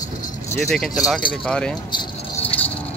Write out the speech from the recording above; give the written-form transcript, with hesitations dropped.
ये देखें चला के दिखा रहे हैं।